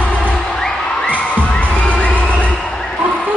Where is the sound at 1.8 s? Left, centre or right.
Left.